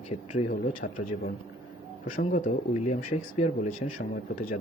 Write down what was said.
ক্ষেত্রই হলো ছাত্রজীবন। প্রসঙ্গত, William Shakespeare বলেছেন, সময়ের প্রতি।